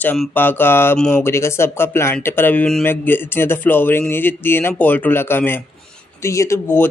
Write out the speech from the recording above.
चंपा का, मोगरे का, सबका प्लांट है, पर अभी उनमें इतनी ज़्यादा फ्लावरिंग नहीं है जितनी है ना पोर्टुलाका में। तो ये तो बहुत।